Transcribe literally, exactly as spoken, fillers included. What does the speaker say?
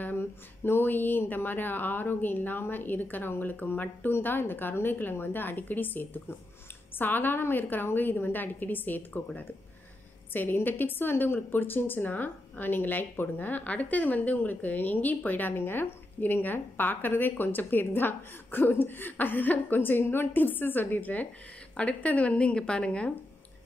நோய் இந்த மாதிரி ஆரோக்கியம் இல்லாமல் இருக்கிறவங்களுக்கு மட்டும்தான் இந்த கருணைக்கிழங்கு வந்து அடிக்கடி சேர்த்துக்கணும். சாதாரணமாக இருக்கிறவங்க இது வந்து அடிக்கடி சேர்த்துக்கக்கூடாது. சரி, இந்த டிப்ஸ் வந்து உங்களுக்கு பிடிச்சிருந்துச்சுன்னா நீங்கள் லைக் போடுங்க. அடுத்தது வந்து உங்களுக்கு எங்கேயும் போயிடாதீங்க, இருங்க, பார்க்குறதே கொஞ்சம் பேர் தான், கொஞ்சம் அதனால் கொஞ்சம் இன்னொரு டிப்ஸு சொல்லிடுறேன். அடுத்தது வந்து இங்கே பாருங்கள்.